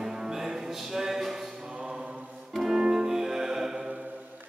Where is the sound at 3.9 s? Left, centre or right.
Right.